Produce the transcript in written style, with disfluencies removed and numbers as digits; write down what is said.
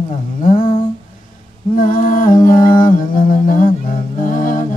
Na na na na na na na na.